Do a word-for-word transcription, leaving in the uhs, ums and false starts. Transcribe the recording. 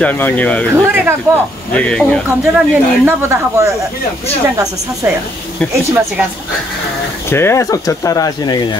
할망님하고 그래갖고 얘기한 어, 감자라면이 있나 보다 하고 시장 가서 샀어요. H마트 가서. 계속 저 따라 하시네 그냥.